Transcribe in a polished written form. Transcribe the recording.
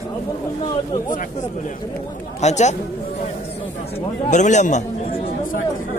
Qancha? 1 millionmi?